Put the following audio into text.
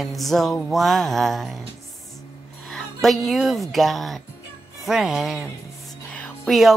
Or wise, but you've got friends. We